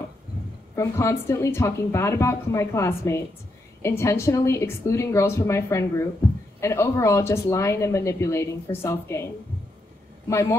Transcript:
From constantly talking bad about my classmates, intentionally excluding girls from my friend group, and overall just lying and manipulating for self-gain. My